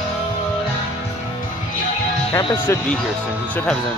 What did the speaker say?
Krampus should be here soon. He should have his own.